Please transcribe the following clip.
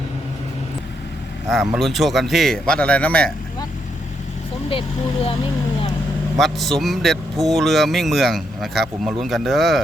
มาลุ้นโชคกันที่วัดอะไรนะแม่ วัด สมเด็จภูเรือมิ่งเมือง วัดสมเด็จภูเรือมิ่งเมืองนะครับ ผมมาลุ้นกันเด้อ